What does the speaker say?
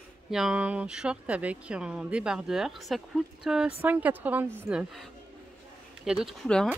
Il y a un short avec un débardeur. Ça coûte 5,99 €. Il y a d'autres couleurs. Hein.